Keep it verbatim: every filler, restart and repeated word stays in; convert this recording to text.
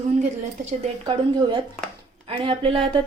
धुवून घेतले आहेत, त्याचे देठ काढून घेऊयात. आणि आपल्याला आता.